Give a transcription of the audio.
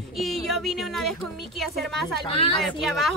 Y yo vine una vez con Miki a hacer masa al molino de aquí abajo.